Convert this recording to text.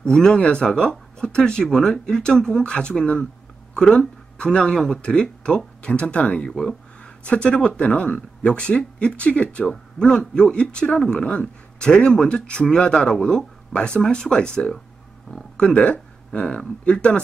운영회사가 호텔 지분을 일정 부분 가지고 있는 그런 분양형 호텔이 더 괜찮다는 얘기고요. 셋째로 볼 때는 역시 입지겠죠. 물론 요 입지라는 거는 제일 먼저 중요하다라고도 말씀할 수가 있어요. 근데 일단은.